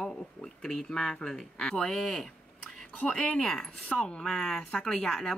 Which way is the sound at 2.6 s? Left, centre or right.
Centre.